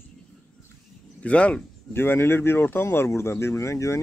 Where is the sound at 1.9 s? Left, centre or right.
Left.